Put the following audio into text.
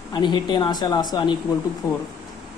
आणि हे 10 अशाला असं आणि equal to four.